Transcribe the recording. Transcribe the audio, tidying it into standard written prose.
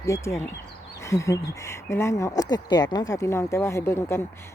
ยายแจ้ง เวลาเหงาเออแปลกๆเนาะค่ะพี่น้องแต่ว่าให้เบิ่งกัน